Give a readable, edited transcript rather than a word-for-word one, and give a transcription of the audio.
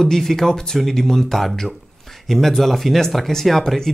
Modifica opzioni di montaggio. In mezzo alla finestra che si apre.